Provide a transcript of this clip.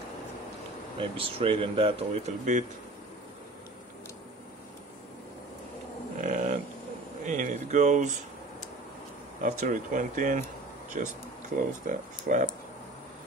Maybe straighten that a little bit. And in it goes. After it went in, just close the flap.